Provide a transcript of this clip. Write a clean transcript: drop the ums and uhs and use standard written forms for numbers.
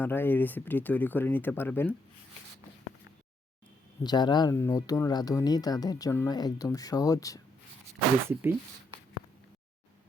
আপনারা এই রেসিপিটি তৈরি করে নিতে পারবেন। যারা নতুন রাঁধুনি তাদের জন্য একদম সহজ রেসিপি।